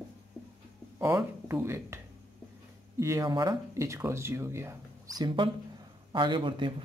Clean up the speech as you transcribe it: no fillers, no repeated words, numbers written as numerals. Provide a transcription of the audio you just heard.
और 2 8, ये हमारा एच क्रॉस जी हो गया। सिंपल। आगे बढ़ते हैं।